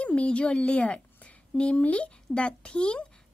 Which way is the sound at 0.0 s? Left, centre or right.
Left.